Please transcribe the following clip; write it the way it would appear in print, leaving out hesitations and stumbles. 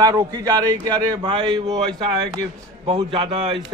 रोकी जा रही कि अरे भाई वो ऐसा है कि बहुत ज्यादा।